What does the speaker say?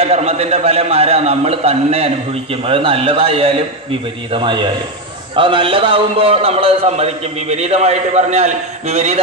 കർമ്മത്തിന്റെ ഫലം ആരാ? നമ്മൾ തന്നെ അനുഭവിക്കും. അത് നല്ലതായാലും വിപരീതമായാലും. അത് നല്ലതാവുമ്പോൾ നമ്മൾ സമ്മതിക്കും. വിപരീതമായിട്ട് പറഞ്ഞാൽ വിപരീത.